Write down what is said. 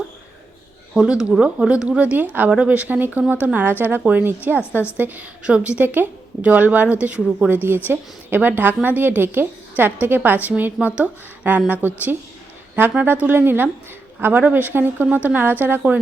হলুদ গুঁড়ো। হলুদ গুঁড়ো দিয়ে আবারও বেশ খানিকক্ষণ মতো নাড়াচাড়া করে নিচ্ছি। আস্তে আস্তে সবজি থেকে জল বার হতে শুরু করে দিয়েছে। এবার ঢাকনা দিয়ে ঢেকে 4 থেকে 5 মিনিট মতো রান্না করছি। ঢাকনাটা তুলে নিলাম। আবারও বেশ খানিকক্ষণ মতো নাড়াচাড়া করে।